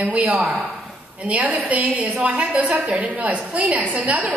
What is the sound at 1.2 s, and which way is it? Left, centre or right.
A woman's voice, right.